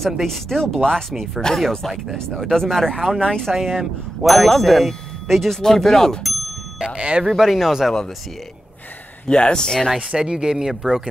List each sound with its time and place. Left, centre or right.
0.0 s speech: centre
3.5 s speech: centre
6.8 s speech: right
7.2 s speech: centre
9.3 s speech: left
10.1 s speech: centre